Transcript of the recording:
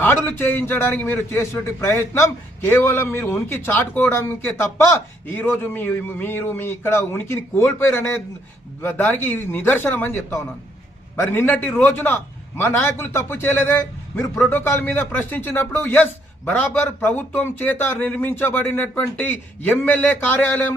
దాడులు చేయించడానికి మీరు చేసినటువంటి ప్రయత్నం కేవలం మీరు ఉనికి చాటుకోవడానికే తప్ప ఈరోజు మీరు మీ ఇక్కడ ఉనికిని కోల్పోయారు అనే దానికి ఇది నిదర్శనం అని చెప్తా ఉన్నాను. మరి నిన్నటి రోజున మా నాయకులు తప్పు చేయలేదే. మీరు ప్రోటోకాల్ మీద ప్రశ్నించినప్పుడు ఎస్ బరాబర్ ప్రభుత్వం చేత నిర్మించబడినటువంటి ఎమ్మెల్యే కార్యాలయంలో.